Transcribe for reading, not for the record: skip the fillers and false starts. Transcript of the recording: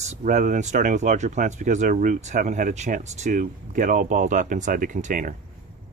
Rather than starting with larger plants because their roots haven't had a chance to get all balled up inside the container.